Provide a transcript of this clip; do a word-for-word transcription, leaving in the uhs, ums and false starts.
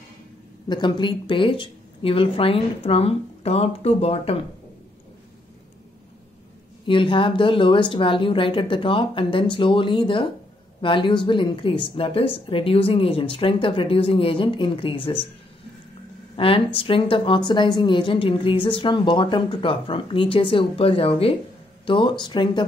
The complete page, you will find from top to bottom. You'll have the lowest value right at the top, and then slowly the values will increase. That is reducing agent, strength of reducing agent increases, and strength of oxidizing agent increases from bottom to top. From नीचे से ऊपर जाओगे तो strength of